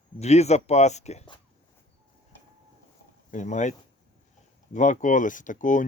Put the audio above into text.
Дві запаски. Понимаєте? Два колеса. Такого.